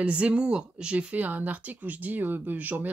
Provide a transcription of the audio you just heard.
Zemmour, j'ai fait un article où je dis